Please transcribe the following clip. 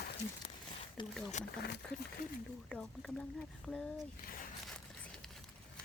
นี่ ดูดอกมันกำลังขึ้นดูดอกมันกำลังน่ารักเลย ดูสิ